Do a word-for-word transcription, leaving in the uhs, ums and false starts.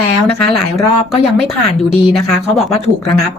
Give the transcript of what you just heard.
แล้วนะคะ หลายรอบก็ยังไม่ผ่านอยู่ดีนะคะ เขาบอกว่าถูกระงับ